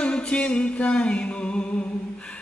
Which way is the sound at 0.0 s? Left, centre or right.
Centre.